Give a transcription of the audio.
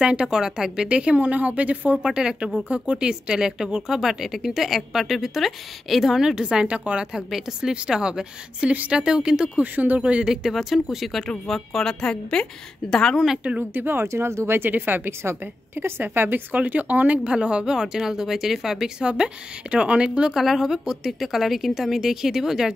ডিজাইনটা করা থাকবে। দেখে মনে হবে যে ফোর পার্টের একটা বোরখা, কোটি স্টাইলে একটা বোরখা, বাট এটা কিন্তু এক পার্টের ভিতরে এই ধরনের ডিজাইনটা করা থাকবে। এটা স্লিভসটা হবে, স্লিভসটাতেও কিন্তু খুব সুন্দর করে যে দেখতে পাচ্ছেন কুশি কাটার ওয়ার্ক করা থাকবে। দারুণ একটা লুক দিবে। Original Dubai cherry fabrics হবে, ঠিক আছে? ফ্যাব্রিক্স কোয়ালিটি অনেক ভালো হবে, original Dubai cherry fabrics হবে। এটা অনেকগুলো কালার হবে, প্রত্যেকটা কালারই কিন্তু আমি দেখিয়ে দিব। যার